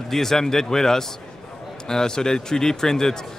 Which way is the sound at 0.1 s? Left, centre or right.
Centre.